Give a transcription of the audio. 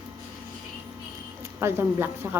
Paldang black saka.